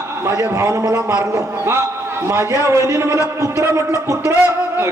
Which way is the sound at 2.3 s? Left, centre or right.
Right.